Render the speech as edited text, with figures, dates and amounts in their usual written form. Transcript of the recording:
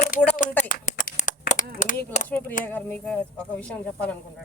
కూడా ఉంటాయి. మీకు లక్ష్మీప్రియ గారు మీకు ఒక విషయం చెప్పాలనుకుంటున్నాను.